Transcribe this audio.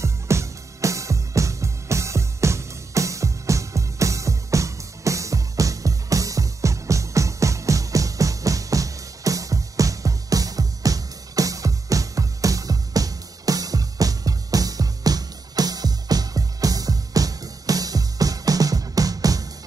(no speech)